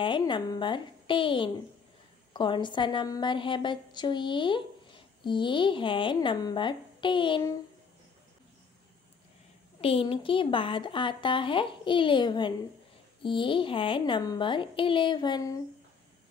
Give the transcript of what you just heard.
है नंबर 10। कौन सा नंबर है बच्चों ये? ये है नंबर 10। 10 के बाद आता है 11। ये है नंबर 11।